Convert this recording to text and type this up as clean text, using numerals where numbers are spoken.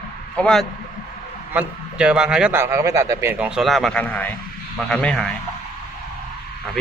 เพราะว่า มันเจอบางคันก็ตัดบางคันก็ไม่ตัดแต่เปลี่ยนกล่องโซล่าบางคันหายบางคันไม่หาย